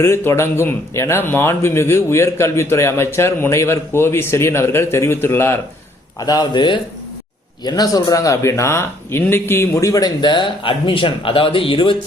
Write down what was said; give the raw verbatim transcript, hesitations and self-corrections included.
தொடங்கும் என மாண்புமிகு உயர்கல்வித்துறை அமைச்சர் முனைவர் கோவி செழியன் அவர்கள் தெரிவித்துள்ளார். அதாவது என்ன சொல்றாங்க அப்படின்னா, இன்னைக்கு முடிவடைந்த அட்மிஷன், அதாவது இருபத்தி.